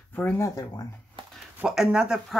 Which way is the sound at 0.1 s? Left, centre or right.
Left.